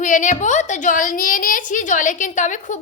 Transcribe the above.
ধুয়ে নেব। তো জল নিয়ে নিয়েছি, জলে কিন্তু আমি খুব